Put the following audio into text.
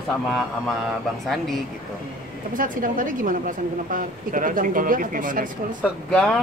Sama Bang Sandi gitu. Tapi saat sidang tadi gimana perasaan, kenapa ikut tegang juga atau secara psikologis? Tegang.